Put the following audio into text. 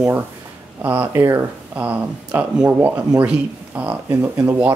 More air, more heat in the water.